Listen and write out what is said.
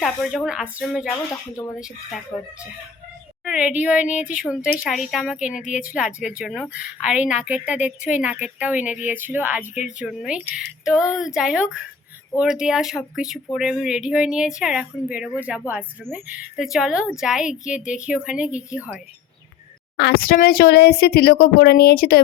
তারপরে যখন আশ্রমে যাব তখন তোমাদের সাথে দেখা হচ্ছে। রেডি হয়ে নিয়েছি। সন্তু এই শাড়িটা আমাকে এনে দিয়েছিল আজকের জন্য, আর এই নাকেরটা দেখছো, এই নাকেরটাও এনে দিয়েছিল আজকের জন্যই। তো যাই হোক, ওর দেওয়া সব কিছু পরে আমি রেডি হয়ে নিয়েছি, আর এখন বেরোবো, যাবো আশ্রমে। তো চলো যাই, গিয়ে দেখি ওখানে কী কী হয়। আশ্রমে চলে এসেছি, তিলকও পরে নিয়েছি। তো।